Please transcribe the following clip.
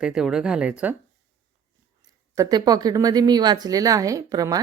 तेवढं घालायचं. तर ते पॉकेटमध्ये मी वाचलेलं आहे प्रमाण.